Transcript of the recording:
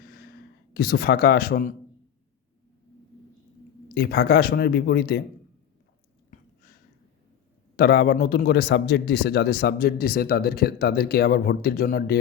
কিছু ফাঁকা আসন। এই ফাঁকা আসনের বিপরীতে তারা আবার নতুন করে সাবজেক্ট দিছে। যাদের সাবজেক্ট দিছে তাদেরকে আবার ভর্তির জন্য ডেট।